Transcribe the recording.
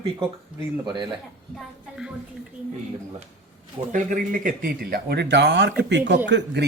Peacock green എന്ന് പറയാം അല്ലേ? ഇല്ല, നമ്മള് ബോട്ടിൽ ഗ്രീനിലേക്ക് എത്തിയിട്ടില്ല. ഒരു dark peacock green.